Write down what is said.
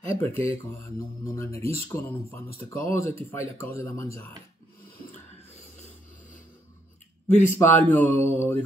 Perché non anneriscono, non fanno queste cose, ti fai le cose da mangiare. Vi risparmio di